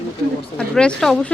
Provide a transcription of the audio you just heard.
আর ড্রেসটা অবশ্যই।